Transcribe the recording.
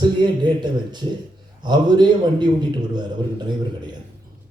டேட்டை வச்சு அவரே வண்டி ஓட்டிகிட்டு வருவார். அவருக்கு டிரைவர் கிடையாது.